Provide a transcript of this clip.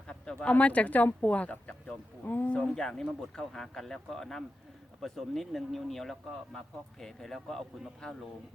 ครับแต่ว่า เอามาจากจอมปลวก จากจอมปลวก อ๋อ สองอย่างนี้มาบดเข้าหากัน แล้วก็เอาน้ำผสมนิดนึงเหนียวๆแล้วก็มาพอกแผลแล้วก็เอาขุยมะพร้าวลง